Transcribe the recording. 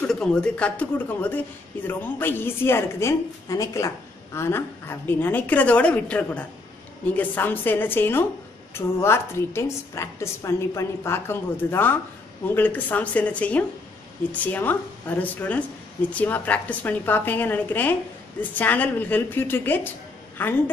கொடுக்கும்போது, கற்றுக் கொடுக்கும்போது இது ரொம்ப ஈஸியாக இருக்குதுன்னு நினைக்கலாம். ஆனால் அப்படி நினைக்கிறதோட விட்டுறக்கூடாது. நீங்கள் சம்ஸ் என்ன செய்யணும்? 2 or 3 times practice பண்ணி பண்ணி பார்க்கும்போது தான் உங்களுக்கு சம்ஸ் என்ன செய்யும்? நிச்சயமாக வரும். ஸ்டூடெண்ட்ஸ் நிச்சயமாக ப்ராக்டிஸ் பண்ணி பார்ப்பீங்கன்னு நினைக்கிறேன். This channel will help you to get 100.